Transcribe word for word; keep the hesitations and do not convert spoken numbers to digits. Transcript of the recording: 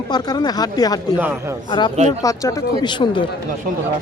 পাওয়ার কারণে হাড্ডি হাড্ডি। না, হ্যাঁ। আর আপনার বাচ্চাটা খুবই সুন্দর। না, সুন্দর।